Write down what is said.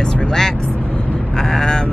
Just relax.